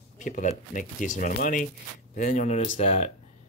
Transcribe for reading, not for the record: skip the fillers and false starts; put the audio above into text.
People that make a decent amount of money. But then you'll notice that